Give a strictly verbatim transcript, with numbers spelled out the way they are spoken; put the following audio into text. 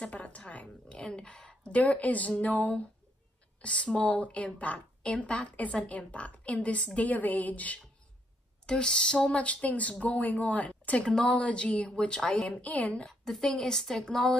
Step at a time. And there is no small impact. Impact is an impact. In this day of age, there's so much things going on. Technology, which I am in, the thing is technology.